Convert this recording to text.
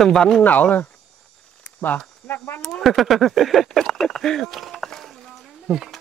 Tầm vắn não rồi. Bà.